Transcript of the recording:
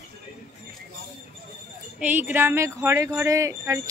এই গ্রামে ঘরে ঘরে আর।